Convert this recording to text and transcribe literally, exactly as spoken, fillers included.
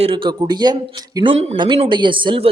இருக்கக்கூடிய இன்னும் நம்மினுடைய செல்வ.